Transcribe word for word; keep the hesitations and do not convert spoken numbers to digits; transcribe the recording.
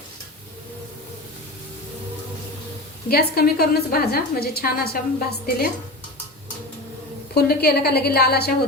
Gas कमी करूनच भाजा, म्हणजे छान अशा भाजतील. फुल केलं का लगेच लाल अशा होत.